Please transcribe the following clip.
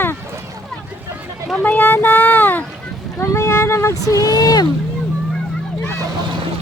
Mamaya na! Mamaya na mag-swim!